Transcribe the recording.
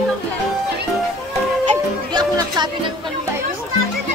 Ay, hindi ako nagsabi ng ano sa iyo.